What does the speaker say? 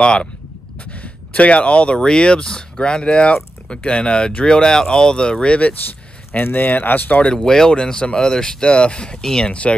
Bottom. Took out all the ribs, grinded out and drilled out all the rivets, and then I started welding some other stuff in. So